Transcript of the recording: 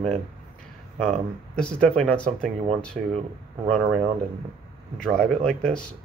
In. This is definitely not something you want to run around and drive it like this.